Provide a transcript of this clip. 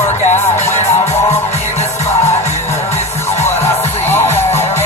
When I walk in the spot, this is what I see.